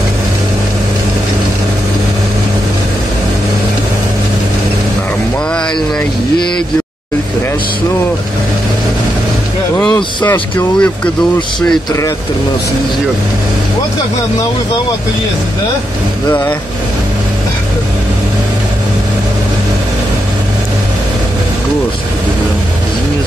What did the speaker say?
Нормально, едем, хорошо. О, Сашке улыбка до ушей, трактор нас везет. Вот как надо на вызова-то ездить, да? Да. Господи, блин.